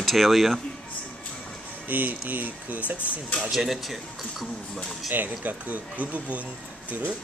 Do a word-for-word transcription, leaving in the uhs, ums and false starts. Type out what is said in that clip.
Genitalia. 이 이 그 섹스씬 아주 genita 그, 그 부분만 해주시면. 네, 그러니까 그, 그 부분들을.